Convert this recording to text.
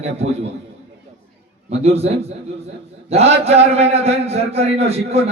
પૂજવો. મંજૂર છે? જા, 4 મહિના થઈને સરકારીનો સિક્કો.